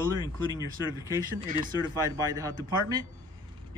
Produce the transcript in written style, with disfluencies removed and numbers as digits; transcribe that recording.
Including your certification. It is certified by the health department.